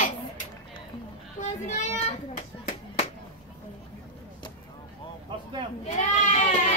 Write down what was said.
Come on, Zanaya. Hustle down. Get.